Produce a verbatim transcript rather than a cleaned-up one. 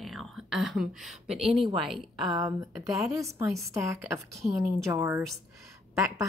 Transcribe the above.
Now. Um, but anyway, um, that is my stack of canning jars back behind.